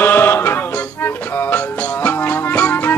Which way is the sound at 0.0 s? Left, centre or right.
Left.